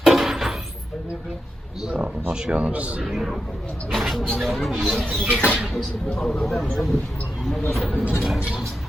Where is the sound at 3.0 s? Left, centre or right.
Centre.